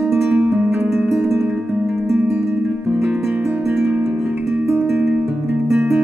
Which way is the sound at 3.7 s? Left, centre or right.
Centre.